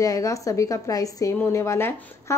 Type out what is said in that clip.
जाएगा, सभी का प्राइस सेम होने वाला है। हाँ।